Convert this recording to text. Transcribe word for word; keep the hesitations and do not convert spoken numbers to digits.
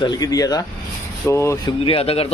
हल्की दिया था, तो शुक्रिया अदा करता।